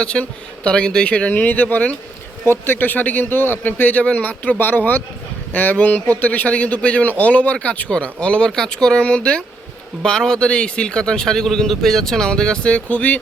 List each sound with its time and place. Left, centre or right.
0.0 s a man's voice: centre
2.4 s a man's voice: left